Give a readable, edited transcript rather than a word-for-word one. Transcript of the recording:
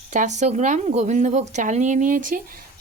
400 গ্রাম গোবিন্দভোগ চাল নিয়ে নিয়েছি।